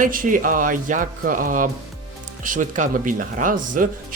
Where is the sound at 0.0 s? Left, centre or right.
Right.